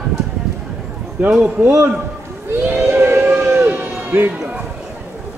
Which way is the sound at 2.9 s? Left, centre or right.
Right.